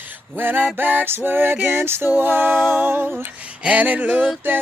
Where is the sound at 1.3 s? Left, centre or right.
Right.